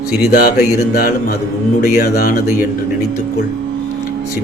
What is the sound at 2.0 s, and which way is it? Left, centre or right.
Speech, left.